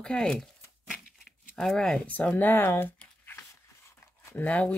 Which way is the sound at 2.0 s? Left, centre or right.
Left.